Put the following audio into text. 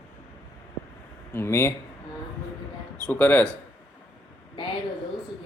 Mummy. હા, બોલ બેટા. શું કરેસ? ડાયરો જોઉં છું.